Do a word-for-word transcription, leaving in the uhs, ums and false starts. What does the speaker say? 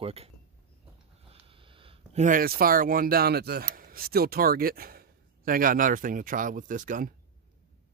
Quick. All right, let's fire one down at the steel target. Then I got another thing to try with this gun.